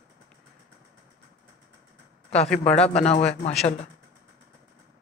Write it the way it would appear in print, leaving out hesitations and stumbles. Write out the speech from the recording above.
काफ़ी बड़ा बना हुआ है माशाल्लाह।